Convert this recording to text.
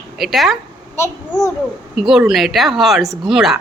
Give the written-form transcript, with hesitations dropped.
এটা গরু। গরু না, এটা হর্স, ঘোড়া।